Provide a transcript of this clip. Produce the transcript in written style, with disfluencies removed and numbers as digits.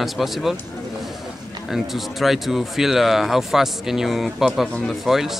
As possible, and to try to feel how fast can you pop up on the foils.